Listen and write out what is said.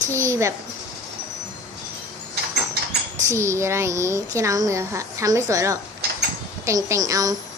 ที่แบบ ฉี่อะไรอย่างนี้ที่ล้างมือค่ะทำไม่สวยหรอก แต่งแต่งเอา